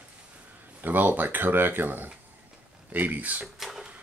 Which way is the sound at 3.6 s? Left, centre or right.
Centre.